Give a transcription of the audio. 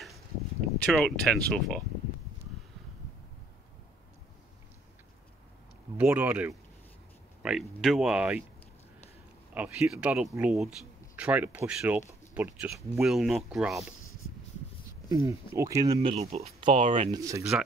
2 out of 10 so far. What do I do? Right, I've heated that up loads, tried to push it up, but it just will not grab. Okay in the middle, but the far end, it's exactly.